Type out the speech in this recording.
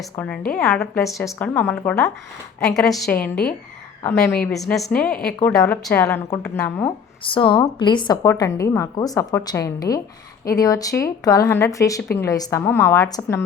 చేసుకోండి, order place చేసుకోండి, మమ్మల్ని కూడా ఎంకరేజ్ చేయండి. మేము ఈ బిజినెస్ని ఎక్కువ డెవలప్ చేయాలనుకుంటున్నాము. So please support అండి, మాకు సపోర్ట్ చేయండి. ఇది వచ్చి 1200 ఫ్రీ షిప్పింగ్లో ఇస్తాము. మా వాట్సాప్ నెంబర్.